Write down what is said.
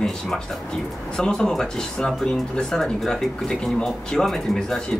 現しましたっていう。そもそもが遅質なプリントで、さらにグラフィック的にも極めて珍しい。